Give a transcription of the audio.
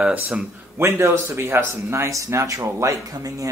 Some windows, so we have some nice natural light coming in.